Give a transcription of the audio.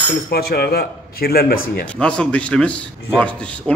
Parçalarda kirlenmesin yani. Nasıl dişlimiz? Güzel. Marş dişlisi.